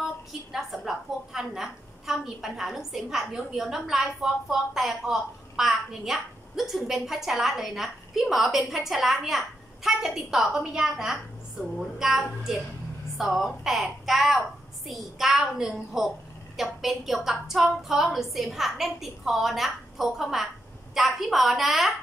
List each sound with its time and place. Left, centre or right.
0.5 s a woman's voice: centre